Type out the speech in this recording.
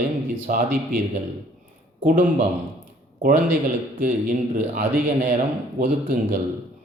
சாதிப்பீர்கள். குடும்பம். குழந்தைகளுக்கு இன்று அதிக நேரம் ஒதுக்குங்கள்.